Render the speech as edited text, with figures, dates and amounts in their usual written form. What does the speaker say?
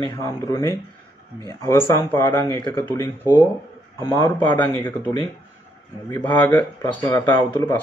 හාමුදුරුවනේ මේ අවසන් පාඩම් ඒකක තුලින් හෝ අමාරු පාඩම් ඒකක තුලින් විභාග ප්‍රශ්න රටාව තුළ.